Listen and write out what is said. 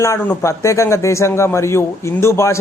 తమిళనాడును ప్రత్యేకంగా దేశంగా మరియు హిందూ భాష.